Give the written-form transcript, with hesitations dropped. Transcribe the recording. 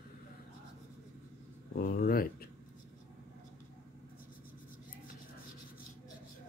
All right.